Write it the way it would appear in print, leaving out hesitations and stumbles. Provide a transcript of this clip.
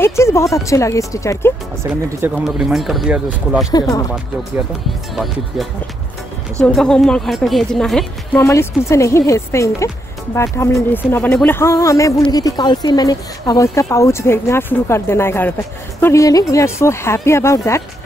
एक चीज़ बहुत अच्छी लगी इस टीचर की। और सेकंड दिन टीचर को हम लोग रिमाइंड कर दिया जो उसको लास्ट ईयर हमने बात जो किया था, बातचीत किया था कि उनका होमवर्क घर पे भेजना है। नॉर्मली स्कूल से नहीं भेजते इनके, बट हम जैसे नवा ने बोले हाँ मैं भूल गई थी, कल से मैंने अब उसका पाउच भेजना शुरू कर देना है घर पे। तो really we are so happy about that.